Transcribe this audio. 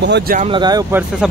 बहुत जाम लगा है, ऊपर से सब।